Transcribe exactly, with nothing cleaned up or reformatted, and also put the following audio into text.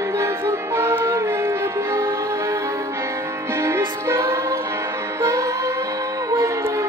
Wonderful power in the blood. There is power, power, wonderful.